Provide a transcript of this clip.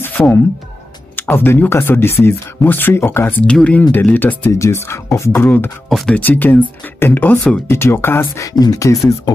Form of the Newcastle disease mostly occurs during the later stages of growth of the chickens, and also it occurs in cases of